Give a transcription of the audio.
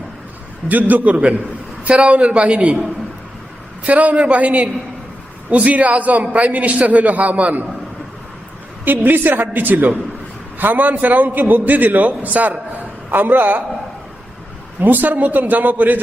যুদ্ধ করবেন। ফেরাউনের বাহিনীর উজির আজম, প্রাইম মিনিস্টার হইল হামান। ইবলিসের হাড্ডি ছিল। হামান ফেরাউনকে বুদ্ধি দিল, স্যার আমরা মুসার মতন জামা পরে।